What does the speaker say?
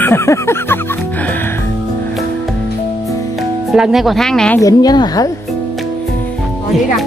Lần theo cầu thang nè, vịnh cho nó thở. Rồi đi ra.